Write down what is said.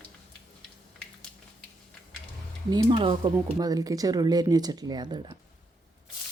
ഇനി മുളകൊക്കെ മൂക്കുമ്പോൾ അതിലേക്ക് ചെറുള്ളി അരിഞ്ഞ് വെച്ചിട്ടില്ലേ, അതിടാം.